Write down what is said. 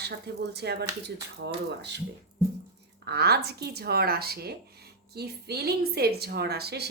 সাথে বলছে আবার কিছু ঝড়ও আসবে। আজ কি ঝড় আসে, কি ফিলিংসের ঝড় আসে।